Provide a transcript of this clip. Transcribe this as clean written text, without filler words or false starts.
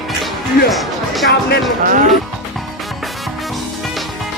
เหี้ยกล้ามแน่น